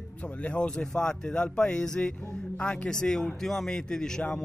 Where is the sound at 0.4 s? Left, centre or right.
Centre.